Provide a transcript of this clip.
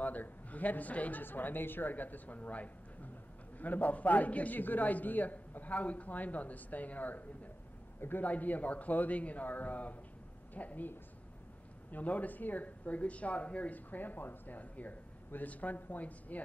Mother. We had to stage this one. I made sure I got this one right. Got about five. It gives you a good idea of how we climbed on this thing and a good idea of our clothing and our techniques. You'll notice here, very good shot of Harry's crampons down here with his front points in.